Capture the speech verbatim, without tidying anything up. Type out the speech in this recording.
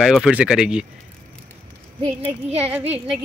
और फिर से करेगी। भीड़ लगी है, भीड़ लगी।